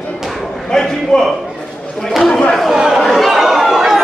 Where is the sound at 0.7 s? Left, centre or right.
Centre.